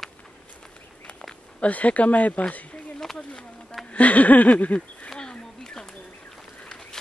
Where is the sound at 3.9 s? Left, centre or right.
Left.